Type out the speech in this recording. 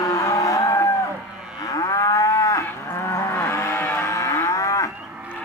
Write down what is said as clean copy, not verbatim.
(no speech)